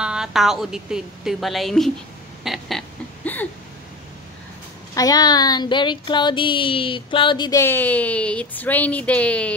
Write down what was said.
tao ditoy balay mi. Ayan, very cloudy, cloudy day. It's rainy day.